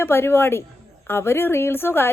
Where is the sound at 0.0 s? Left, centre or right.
Left.